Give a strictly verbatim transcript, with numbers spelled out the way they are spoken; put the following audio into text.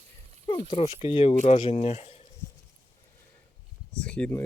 Ну, трошки є ураження східної.